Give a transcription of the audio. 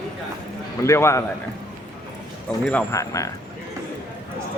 มันเรียกว่าอะไรนะ ตรงที่เราผ่านมา